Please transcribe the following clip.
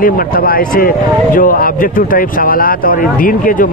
मरतबा ऐसे जो ऑब्जेक्टिव टाइप सवालात और दीन के जो।